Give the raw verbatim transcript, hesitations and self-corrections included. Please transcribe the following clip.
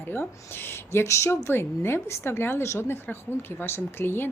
Якщо ви не виставляли жодних рахунків вашим клієнтам,